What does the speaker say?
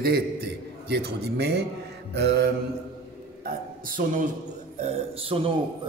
Vedete dietro di me sono